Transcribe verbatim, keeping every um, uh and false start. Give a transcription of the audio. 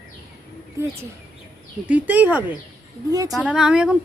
দিয়েছে। দিতেই হবে। দিয়েছে। তাহলে আমি এখন।